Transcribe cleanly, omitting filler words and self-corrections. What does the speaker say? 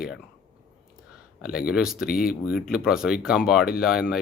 അല്ലെങ്കിൽ ഒരു സ്ത്രീ വീട്ടിൽ പ്രസവിക്കാൻ പാടില്ല എന്ന.